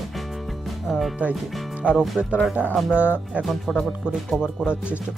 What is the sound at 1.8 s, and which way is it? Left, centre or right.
Speech, centre.